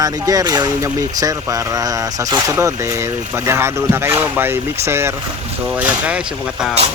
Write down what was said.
Manager, yung inyong mixer para sa susunod, eh, maghahalo na kayo by mixer. So ayan guys, yung mga tao.